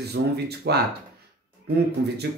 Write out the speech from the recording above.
1, 24. 1 com 24.